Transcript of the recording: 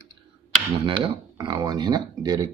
هنايا هاواني هنا داير.